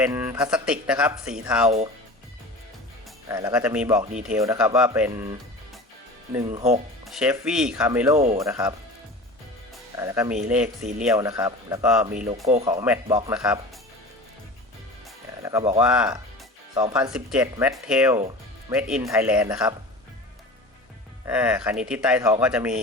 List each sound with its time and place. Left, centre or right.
0.0 s speech: centre
3.2 s speech: centre
6.5 s speech: right
7.0 s speech: centre
10.0 s speech: centre
12.5 s speech: centre
15.4 s speech: centre
15.8 s speech: centre
21.2 s speech: centre